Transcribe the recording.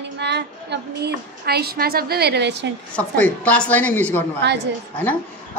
अपनी आयुष्मा सबै मेरो बेस्ट फ्रेन्ड। सबै क्लासलाई नै मिस गर्नुभएको हजुर। होइन?